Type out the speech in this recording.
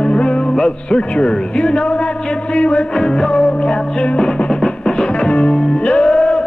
The Searchers. You know that gypsy with the gold cap too. Love.